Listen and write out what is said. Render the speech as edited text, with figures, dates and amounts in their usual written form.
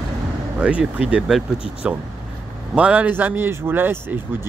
Oui, j'ai pris des belles petites sommes. Voilà les amis, je vous laisse et je vous dis.